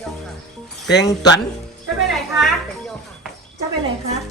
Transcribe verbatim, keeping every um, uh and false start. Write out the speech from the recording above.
เปงตวน จะไปไหนคะ จะไปไหนคะ